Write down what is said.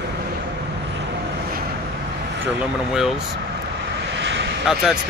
These are aluminum wheels. Outside speed.